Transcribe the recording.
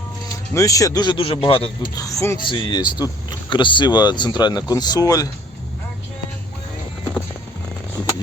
Ну і ще дуже-дуже багато тут функцій є. Тут красива центральна консоль. Тут.